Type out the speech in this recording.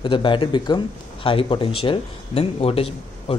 If the battery become high potential, then voltage